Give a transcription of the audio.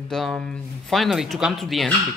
And finally, to come to the end,